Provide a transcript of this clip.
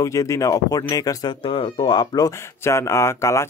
यदि अफोर्ड नहीं कर सकते हो तो आप लोग काला।